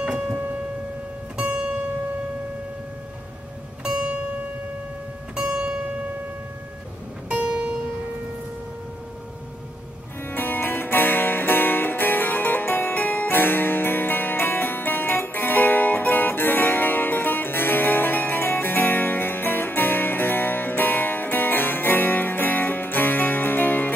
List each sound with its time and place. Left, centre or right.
3.8 s music: right
5.3 s zither: centre
5.6 s music: right
7.2 s music: centre
10.2 s music: left